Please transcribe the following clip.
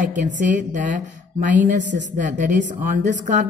I can say the minus is there. That is, on this carbon.